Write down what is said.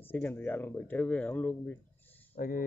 इसी के इंतजार में बैठे हुए हैं हम लोग भी।